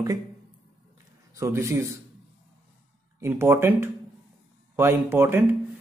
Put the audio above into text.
Okay, so this is important. Why important?